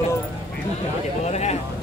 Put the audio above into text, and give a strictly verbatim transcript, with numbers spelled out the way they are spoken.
Trời mưa đó ha.